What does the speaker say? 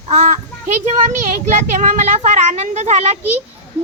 हे जेव्हा मी ऐकलं तेव्हा मला फार आनंद झाला की.